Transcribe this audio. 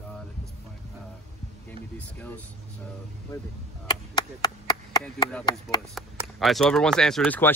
God at this point gave me these skills, so can't do without these boys. All right, so whoever wants to answer this question.